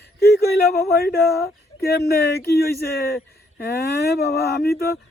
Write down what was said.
কি কইলা বাবা, এটা কেমনে কি হইছে? হ্যাঁ বাবা, আমি তো।